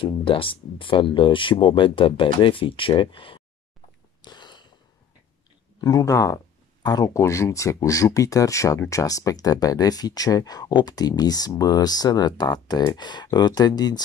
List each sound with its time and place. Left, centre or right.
0.0 s speech: left
4.2 s a sound: centre
5.8 s speech: centre